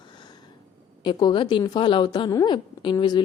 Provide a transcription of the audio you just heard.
ఎక్కువగా దీన్ని ఫాలో అవుతాను. ఇన్విజిబుల్.